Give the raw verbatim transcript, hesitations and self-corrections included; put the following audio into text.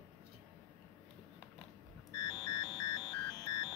(no speech)